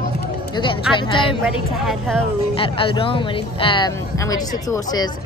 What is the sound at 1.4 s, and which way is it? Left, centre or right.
Speech, centre.